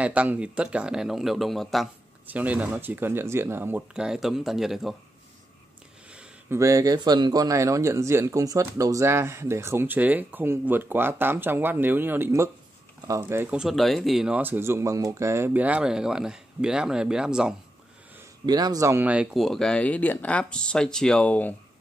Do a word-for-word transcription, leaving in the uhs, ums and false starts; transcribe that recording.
Này tăng thì tất cả này nó cũng đều đồng loạt tăng, cho nên là nó chỉ cần nhận diện là một cái tấm tản nhiệt này thôi. Về cái phần con này nó nhận diện công suất đầu ra để khống chế không vượt quá tám trăm oát nếu như nó định mức. Ở cái công suất đấy thì nó sử dụng bằng một cái biến áp này, này các bạn này. Biến áp này là biến áp dòng. Biến áp dòng này của cái điện áp xoay chiều.